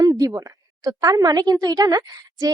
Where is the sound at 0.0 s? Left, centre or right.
Right.